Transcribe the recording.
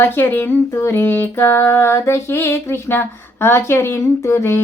ఆచరింతురేకాదశి Krishna ఆచరింతురే.